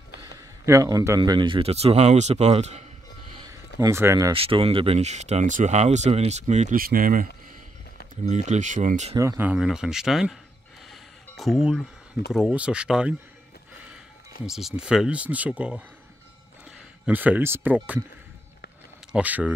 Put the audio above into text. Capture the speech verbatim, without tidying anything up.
Ja, und dann bin ich wieder zu Hause bald. Ungefähr in einer Stunde bin ich dann zu Hause, wenn ich es gemütlich nehme. Gemütlich und ja, da haben wir noch einen Stein. Cool, ein großer Stein. Das ist ein Felsen sogar. Ein Felsbrocken. Ach schön.